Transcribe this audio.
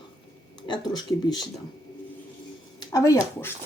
Я трошки більше дам. А ви як хочете.